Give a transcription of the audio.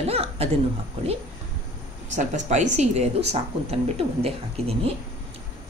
ಅದನ್ನು ಹಾಕ್ಕೊಳ್ಳಿ. ಸ್ವಲ್ಪ ಸ್ಪೈಸಿ ಇದೆ ಅದು, ಸಾಕು ಅಂತಂದ್ಬಿಟ್ಟು ಒಂದೇ ಹಾಕಿದ್ದೀನಿ.